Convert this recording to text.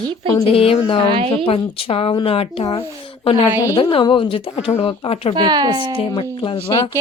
ಅವನದೇ ಒಂದು ಅವನ ಪ್ರಪಂಚ, ಅವನ ಆಟ. ಅವ್ನ ಆಟ ಆಡಿದಾಗ ನಾವು ಅವನ ಜೊತೆ ಆಟ ಆಡಬೇಕು ಅಷ್ಟೇ, ಮಕ್ಕಳಲ್ವಾ.